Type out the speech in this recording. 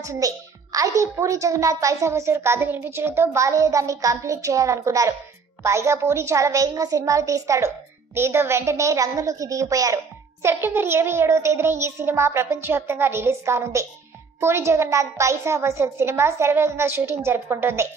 ఉంది. అయితే పూరి జగన్నాథ్ పైసా వసూలు కథ వినిపించడంతో బాలయ్య దాన్ని కంప్లీట్ చేయాలనుకున్నారు. పైగా పూరి చాలా వేగంగా సినిమాలు తీస్తాడు. దీంతో వెంటనే రంగంలోకి దిగిపోయారు. సెప్టెంబర్ 27వ తేదీన ఈ సినిమా ప్రపంచవ్యాప్తంగా రిలీజ్ కానుంది. పూరి జగన్నాథ్ పైసా వసూలు సినిమా శరవేగంగా షూటింగ్ జరుపుకుంటుంది.